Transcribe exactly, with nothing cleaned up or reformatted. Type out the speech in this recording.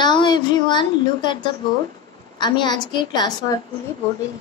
Now everyone look at the board. আমি আজকের class ওয়ার্কগুলি বোর্ডে।